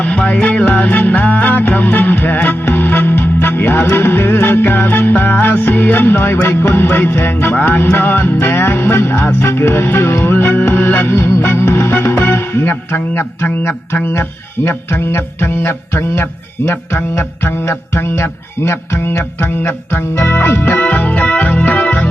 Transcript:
ไปละนาคำแพง อย่าลืมเด้อกะตาเสียมน้อยไว้ก้นไว้แทง บางนอนแหนงมันอาจสิเกิดอยู่หลัง งัดทั้งงัดทั้งงัดทั้งงัด งัดทั้งงัดทั้งงัดทั้งงัด งัดทั้งงัดทั้งงัดทั้งงัด งัดทั้งงัดทั้งงัดทั้งงัด งัดทั้งงัดทั้งงัดทั้ง